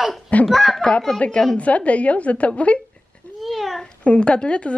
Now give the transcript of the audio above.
Папа до конца доел за тобой? Нет. Котлету.